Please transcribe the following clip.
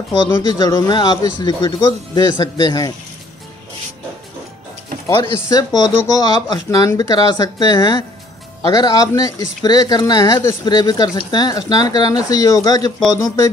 पौधों की जड़ों में आप इस लिक्विड को दे सकते हैं और इससे पौधों को आप स्नान भी करा सकते हैं। अगर आपने स्प्रे करना है तो स्प्रे भी कर सकते हैं। स्नान कराने से ये होगा कि पौधों पे।